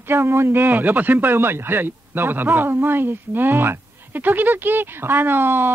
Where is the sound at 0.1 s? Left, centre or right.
Right.